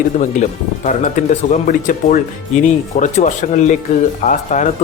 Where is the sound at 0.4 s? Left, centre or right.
Left.